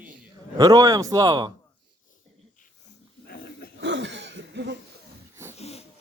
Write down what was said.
Героям слава!